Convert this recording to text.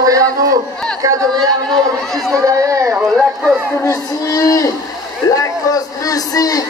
Arnaud, Cadori Arnaud avec juste derrière, Lacoste Lucie, Lacoste Lucie.